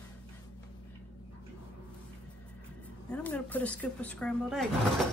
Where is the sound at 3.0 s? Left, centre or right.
Centre.